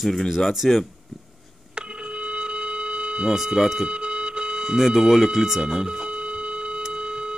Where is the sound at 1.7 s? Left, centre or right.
Right.